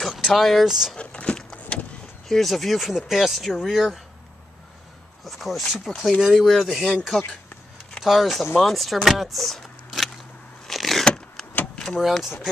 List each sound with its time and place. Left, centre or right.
0.1 s speech: centre
0.9 s vehicle: left
2.2 s speech: centre
5.2 s speech: centre
8.0 s speech: centre
9.8 s a sound: centre
11.6 s vehicle: centre
12.0 s speech: centre